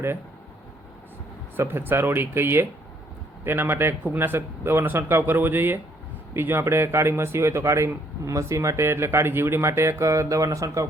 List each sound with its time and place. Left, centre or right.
1.5 s speech: right